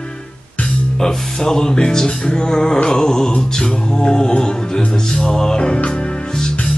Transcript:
A fellow needs a girl to hold in his arms.